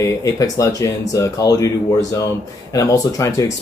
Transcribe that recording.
Apex Legends, Call of Duty Warzone, and I'm also trying to